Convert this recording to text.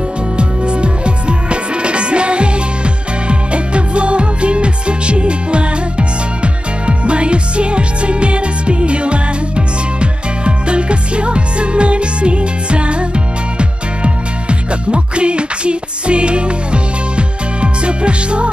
Знай, это вовремя случилось, мое сердце не разбилось, только слезы на ресницах, как мокрые птицы. Все прошло.